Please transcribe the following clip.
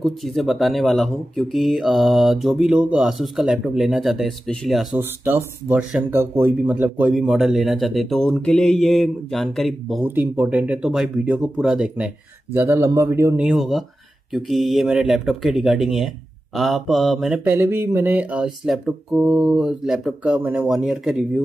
कुछ चीज़ें बताने वाला हूँ, क्योंकि जो भी लोग Asus का लैपटॉप लेना चाहते हैं, specially Asus tough version का कोई भी मॉडल लेना चाहते हैं, तो उनके लिए ये जानकारी बहुत ही इंपॉर्टेंट है। तो भाई वीडियो को पूरा देखना है, ज़्यादा लंबा वीडियो नहीं होगा क्योंकि ये मेरे लैपटॉप के रिगार्डिंग ही है। मैंने पहले भी इस लैपटॉप का मैंने 1 ईयर का रिव्यू।